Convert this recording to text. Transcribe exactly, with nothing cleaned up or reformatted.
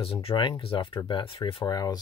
Doesn't drain, because after about three or four hours.